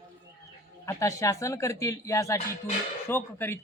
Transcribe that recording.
आता शासन करतील यासाठी तू शोक करीत.